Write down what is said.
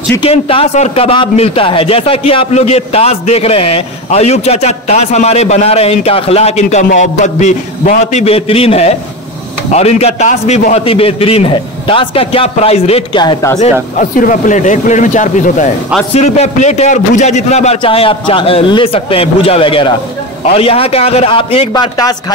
Chicken ताश और कबाब मिलता है। जैसा कि आप लोग ये ताश देख रहे हैं, अयूब चाचा ताश हमारे बना रहे हैं। इनका अखलाक, इनका मोहब्बत भी बहुत ही बेहतरीन है और इनका ताश भी बहुत ही बेहतरीन है। ताश का क्या प्राइस रेट क्या है ताश का? 80 रुपये प्लेट है, एक प्लेट में 4 पीस होता है। 80 रुपये प्लेट है और भूजा जितना बार चाहे आप ले सकते हैं भूजा वगैरह। और यहाँ का अगर आप एक बार ताश खा।